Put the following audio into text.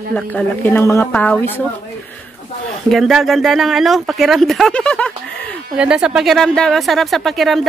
Laki ng mga pawis, oh. Ganda, ganda ng ano, pakiramdam. Maganda sa pakiramdam, masarap sa pakiramdam.